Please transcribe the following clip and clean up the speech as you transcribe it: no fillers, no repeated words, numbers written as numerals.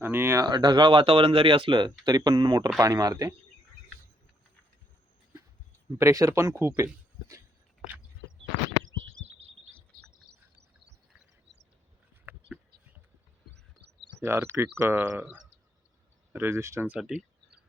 आणि ढगाळ वातावरण जरी असलं तरी पण मोटर पाणी मारते. प्रेशर पण खूप आहे. अर्थक्विक रेझिस्टन्ससाठी.